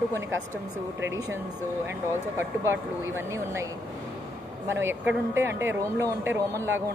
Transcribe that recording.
కొన్ని customs, traditions and also కట్టుబాట్లు ఇవన్నీ ఉన్నాయి. మనం ఎక్కడుంటే, అంటే రోమ్లో ఉంటే రోమన్ లాగా.